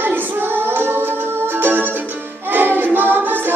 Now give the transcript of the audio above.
Slow, and your mama's